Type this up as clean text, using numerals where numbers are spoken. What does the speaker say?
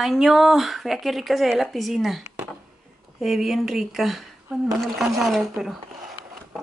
Baño. Vea qué rica se ve la piscina. Se ve bien rica. Bueno, no se alcanza a ver, pero...